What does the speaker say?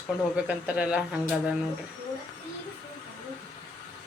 ಹೋಗ್ಬೇಕಂತಾರಲ್ಲ, ಹಂಗದ ನೋಡ್ರಿ.